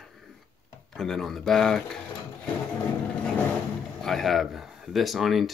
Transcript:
And then on the back, I have this awning to